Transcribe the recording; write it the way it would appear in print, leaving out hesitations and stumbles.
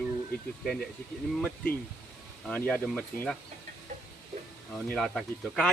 Itu standard sikit ni meting. Ha, dia ada meting lah. Ha, ni latah kita.